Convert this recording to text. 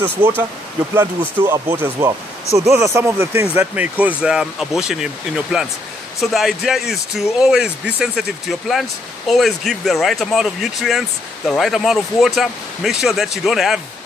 Water, your plant will still abort as well. So those are some of the things that may cause abortion in your plants. So the idea is to always be sensitive to your plant, always give the right amount of nutrients, the right amount of water, make sure that you don't have